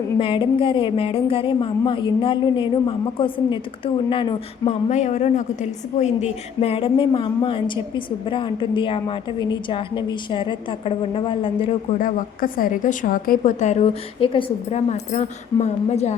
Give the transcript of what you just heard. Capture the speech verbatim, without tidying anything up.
Madam గారే madam గారే మా అమ్మ. ఇన్నాళ్ళు నేను మా అమ్మ కోసం వెతుకుతూ ఉన్నాను. మా అమ్మ ఎవరో నాకు తెలిసిపోయింది. మేడమే మా అమ్మ అని చెప్పి శుభ్ర అంటుంది. ఆ మాట విని జాహ్నవి, శరత్ అక్కడ ఉన్న వాళ్ళందరూ కూడా ఒక్కసారిగా షాక్ అయిపోతారు. ఇక శుభ్ర మాత్రం మా అమ్మ జా.